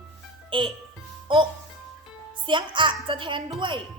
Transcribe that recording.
เอ โอ เสียงอะจะแทนด้วย